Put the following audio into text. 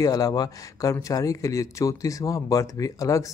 अलावा कर्मचारी के लिए 34वां बर्थ भी अलग।